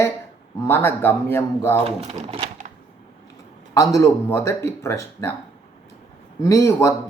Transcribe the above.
మన గమ్యంగా ఉంటుంది. అందులో మొదటి ప్రశ్న, నీ వద్ద